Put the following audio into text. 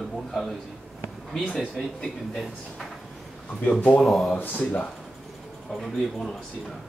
The bone color, you see. Means that it's very thick and dense. Could be a bone or a seed lah. Probably a bone or a seed lah.